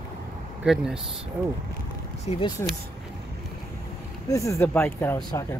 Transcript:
Goodness. Oh, see, this is the bike that I was talking